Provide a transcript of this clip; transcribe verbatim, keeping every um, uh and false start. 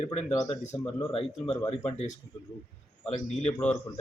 ఏర్పడిన తర్వాత డిసెంబర్లో రైతులు మరి వరి పంట వేసుకుంటున్నారు, వాళ్ళకి నీళ్ళు ఎప్పటి వరకు ఉంటాయి?